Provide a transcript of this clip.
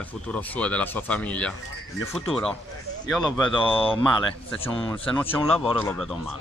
Il futuro suo e della sua famiglia? Il mio futuro? Io lo vedo male, se non c'è un lavoro lo vedo male.